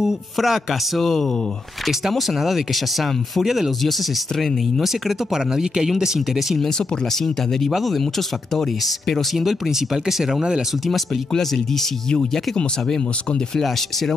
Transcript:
Fracasó. Estamos a nada de que Shazam, Furia de los Dioses estrene y no es secreto para nadie que hay un desinterés inmenso por la cinta derivado de muchos factores, pero siendo el principal que será una de las últimas películas del DCU, ya que como sabemos, con The Flash será